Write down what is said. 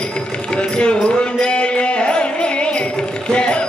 ಮೃತ್ಯುಂಜಯನೇ.